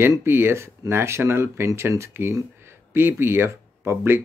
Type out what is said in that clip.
NPS National Pension Scheme, PPF Public.